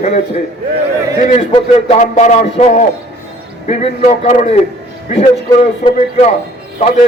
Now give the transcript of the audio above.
ফেলেছে। জিনিসপত্রের দাম বাড়ার সহ বিভিন্ন কারণে বিশেষ করে শ্রমিকরা তাদের।